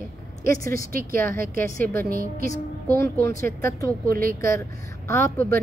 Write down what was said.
ये सृष्टि क्या है, कैसे बनी, किस कौन कौन से तत्व को लेकर आप बने।